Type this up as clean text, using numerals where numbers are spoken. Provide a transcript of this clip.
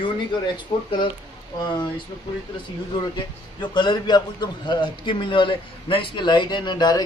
Unique और export colour इसमें पूरी तरह से यूज हो रखे हैं। जो कलर भी आपको एकदम हटके मिलने वाले, ना इसके लाइट है ना डार्क।